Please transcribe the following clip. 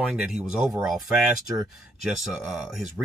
That he was overall faster, just his